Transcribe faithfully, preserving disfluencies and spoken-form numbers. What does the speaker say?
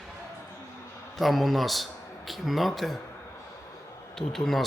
Там у нас кімнати. Тут у нас.